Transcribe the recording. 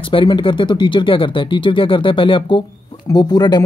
Experiment करते हैं तो टीचर क्या करता है, टीचर क्या करता है, पहले आपको वो पूरा डेमो।